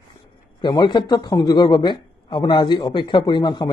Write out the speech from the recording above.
প্ৰেমৰ ক্ষেত্ৰত সংযোগৰ বাবে আপোনাৰ আজি অপেক্ষাৰ পৰিমাণ।